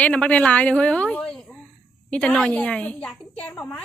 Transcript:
เอ๊ะน้ำบักได้หลายหนึ่งเฮ้ยเฮ้ย มีแต่หนอใหญ่ อยากกินแกงหน่อไม้